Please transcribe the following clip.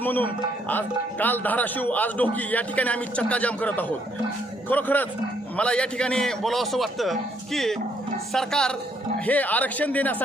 म्हणून आज काल धाराशिव, आज ढोकी या ठिकाणी आम्ही चक्काजाम करत आहोत. खरोखरच मला या ठिकाणी बोलावं असं वाटतं की सरकार हे आरक्षण देण्यासाठी.